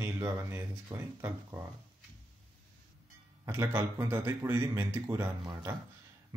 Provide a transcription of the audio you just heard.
నీళ్ళు అవన్నీ వేసేసుకొని కలుపుకోవాలి. అట్లా కలుపుకున్న తర్వాత ఇప్పుడు ఇది మెంతి కూర అనమాట.